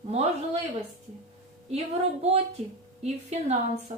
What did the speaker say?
Можливості і в роботі, і в фінансах.